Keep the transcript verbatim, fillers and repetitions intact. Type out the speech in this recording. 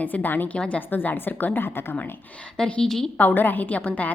दाणे किंवा जास्त जाडसर कण राहता कामा नये. तर ही जी पावडर आहे ती आपण तयार.